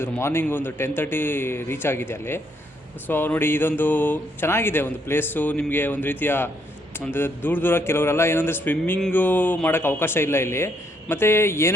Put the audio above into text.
Morning ಒಂದು 10:30 reach ಆಗಿದೆ ಅಲ್ಲಿ. ಸೊ ನೋಡಿ, ಇದೊಂದು ಚೆನ್ನಾಗಿದೆ ಒಂದು ಪ್ಲೇಸು. ನಿಮಗೆ ಒಂದು ರೀತಿಯ ಒಂದು ದೂರ ದೂರ ಕೆಲವರೆಲ್ಲ ಏನಂದರೆ ಸ್ವಿಮ್ಮಿಂಗು ಮಾಡೋಕ್ಕೆ ಅವಕಾಶ ಇಲ್ಲ ಇಲ್ಲಿ. ಮತ್ತು ಏನೇ.